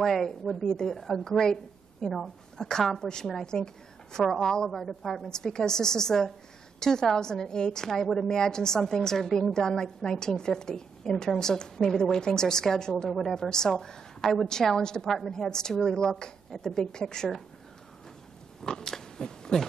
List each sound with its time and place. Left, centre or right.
0.0 s a woman's voice: centre
18.6 s speech: centre